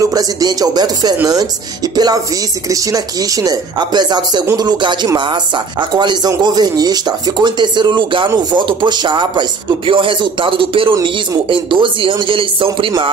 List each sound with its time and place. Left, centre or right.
0.0 s speech: right
3.7 s speech: right